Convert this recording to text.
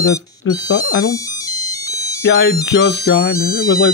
I don't. Yeah, I had just gotten it. It was like